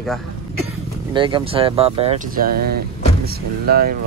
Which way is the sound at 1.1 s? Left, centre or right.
Centre.